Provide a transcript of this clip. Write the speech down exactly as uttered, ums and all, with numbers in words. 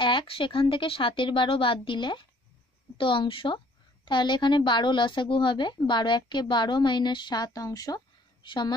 এক, সেখান থেকে সাতের বারো বাদ দিলে তো অংশ, তাহলে এখানে বারো লসাগু হবে, বারো এককে বারো মাইনাস সাত অংশ সমান।